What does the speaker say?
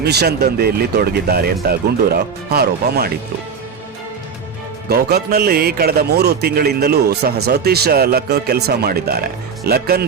Commission ದಂಧೆಯಲ್ಲಿ ತೊಡಗಿದ್ದಾರೆ ಅಂತ ಗುಂಡೂರಾವ್ ಆರೋಪ ಮಾಡಿದ್ರು. ಗೋಕಾಕ್ನಲ್ಲಿ ಕಳೆದ 3 ತಿಂಗಳಿಂದಲೂ ಸಹ ಸತೀಶ್ ಲಕ್ ಕೆಲಸ ಮಾಡಿದ್ದಾರೆ. ಲಕ್ಕನ್.